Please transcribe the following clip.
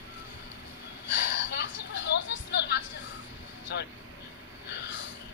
Master కూడా తోసేస్తున్నారు master. Sorry.